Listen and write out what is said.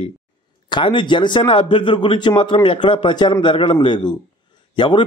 కానీ జనసేన అభ్యర్థుల గురించి మాత్రం ఎక్కడా ప్రచారం జరగడం లేదు. ఎవరు